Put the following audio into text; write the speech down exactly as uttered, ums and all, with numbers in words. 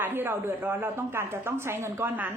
ที่เราเดือดร้อนเราต้องการจะต้องใช้เงินก้อนนั้น